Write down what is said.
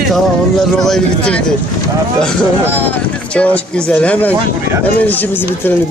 Tamam, onların olayını bitirdi. Çok güzel. Hemen hemen işimizi bitirelim.